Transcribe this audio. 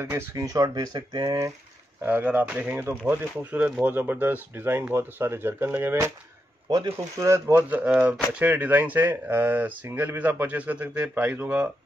के स्क्रीनशॉट भेज सकते हैं। अगर आप देखेंगे तो बहुत ही खूबसूरत, बहुत ज़बरदस्त डिज़ाइन, बहुत सारे जरकन लगे हुए हैं, बहुत ही खूबसूरत, बहुत अच्छे डिज़ाइन से। सिंगल पीस आप परचेज कर सकते हैं। प्राइस होगा।